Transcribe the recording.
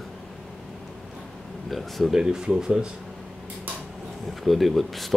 Yeah, so let it flow first. If not, it would stop.